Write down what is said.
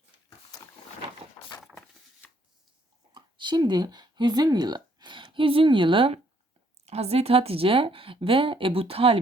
Şimdi hüzün yılı. Hüzün yılı Hazreti Hatice ve Ebu Talib.